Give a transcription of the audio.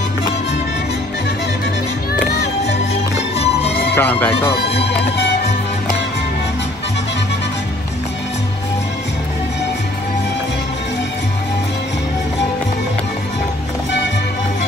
Trying back up.